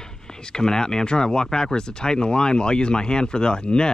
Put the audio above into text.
He's coming at me. I'm trying to walk backwards to tighten the line while I use my hand for the net.